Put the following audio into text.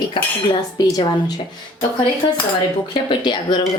એક આખું ગ્લાસ પી જવાનું છે. તો ખરેખર સવારે ભૂખ્યા પેટે આ ગરમ